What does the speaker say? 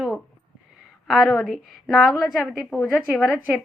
ఆరోది, నాగుల చవితి పూజ చివర.